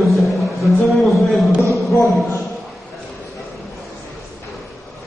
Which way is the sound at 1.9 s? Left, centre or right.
Left.